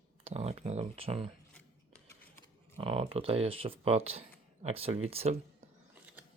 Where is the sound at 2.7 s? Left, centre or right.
Right.